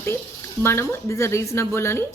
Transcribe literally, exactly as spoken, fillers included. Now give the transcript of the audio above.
మనము this reasonable అని.